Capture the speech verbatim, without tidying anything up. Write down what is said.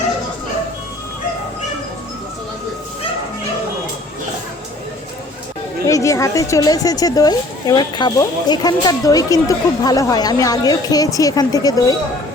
এই যে হাতে চলে এসেছে দই, এবার খাবো। এখানকার দই কিন্তু খুব ভালো হয়, আমি আগেও খেয়েছি এখান থেকে দই।